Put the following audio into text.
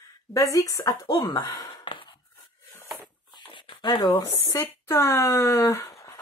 Basics at Home. Alors, c'est un...